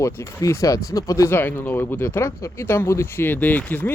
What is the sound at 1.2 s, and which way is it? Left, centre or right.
Speech, left.